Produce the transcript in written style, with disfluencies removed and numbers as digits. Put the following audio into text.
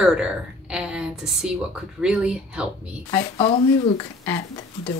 Further and to see what could really help me. I only look at the